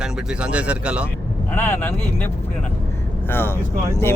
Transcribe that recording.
ಬಿಟ್ವಿ ಸಂಜಯ್ ಸರ್ಕಲ್. ಅಣ್ಣ, ನನಗೆ ಇನ್ನೇ ಬಿಟ್ಬಿಡಿ ಅಣ್ಣ. ಹಾಂ.